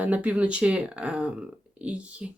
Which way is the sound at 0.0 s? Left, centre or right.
Right.